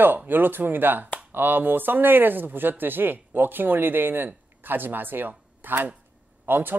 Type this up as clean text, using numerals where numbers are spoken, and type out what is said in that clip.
욜로튜브입니다. 뭐 썸네일에서도 보셨듯이 워킹홀리데이는 가지 마세요. 단 엄청.